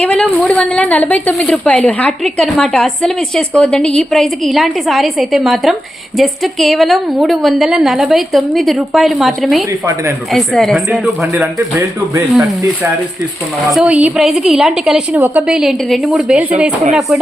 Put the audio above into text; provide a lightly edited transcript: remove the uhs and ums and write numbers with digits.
కేవలం 349 రూపాయలు. హ్యాట్రిక్ అనమాట. అస్సలు మిస్ చేసుకోవద్దండి. ఈ ప్రైస్ కి ఇలాంటి సారీస్ అయితే మాత్రం జస్ట్ కేవలం 349 రూపాయలు మాత్రమే. 349 rupees. Bundle to bundle అంటే bale to bale 30 saris తీసుకున్న వాళ్ళు. సో ఈ ప్రైస్ కి ఇలాంటి కలెక్షన్ ఒక బేల్ ఏంటి, రెండు మూడు బేల్స్ వేసుకున్నా కూడా.